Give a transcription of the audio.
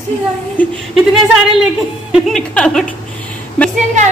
इतने सारे लेके निकाल रखे।